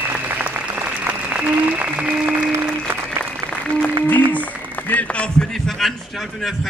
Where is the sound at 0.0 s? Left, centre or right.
Right.